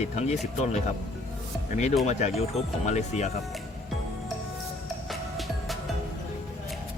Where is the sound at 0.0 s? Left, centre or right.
Left.